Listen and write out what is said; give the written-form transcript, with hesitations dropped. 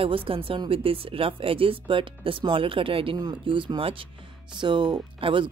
I was concerned with these rough edges, but the smaller cutter I didn't use much, so I was